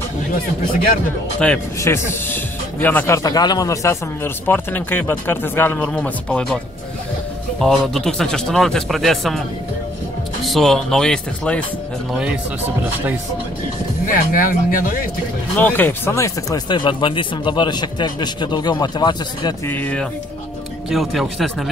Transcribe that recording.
Važiuosim prisigert dabar. Taip, šiais vieną kartą galima, nors esam ir sportininkai, bet kartais galim ir mum atsipalaiduoti. O 2018 pradėsim su naujais tikslais ir naujais užsibrėžtais. Ne naujais tikslais. Nu kaip, senais tikslais, taip, bet bandysim dabar šiek tiek biškį daugiau motyvacijos įdėti į kilti į aukštesnį.